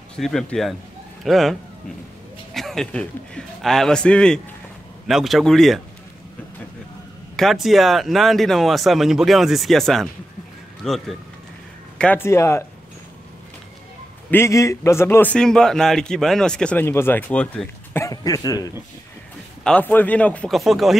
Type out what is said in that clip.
Usinipe mtihani. Yeah. Aya basi mimi nakuchagulia. Kati ya Nandi na Mama Sama nyimbo gani unazisikia sana? Zote. Kati ya Bigi, Brother Blow Simba na Alikiba, nani unasikia sana nyimbo zake? Wote. Alafu wale vijana wa kufokafoka wa.